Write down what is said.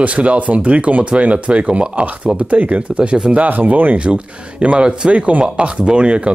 Is gedaald van 3,2 naar 2,8. Wat betekent dat als je vandaag een woning zoekt, je maar uit 2,8 woningen kan